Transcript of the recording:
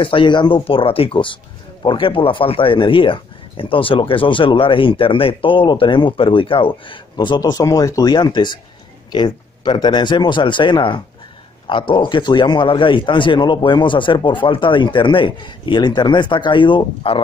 Está llegando por raticos. ¿Por qué? Por la falta de energía. Entonces, lo que son celulares, internet, todo lo tenemos perjudicado. Nosotros somos estudiantes que pertenecemos al SENA, a todos que estudiamos a larga distancia y no lo podemos hacer por falta de internet. Y el internet está caído a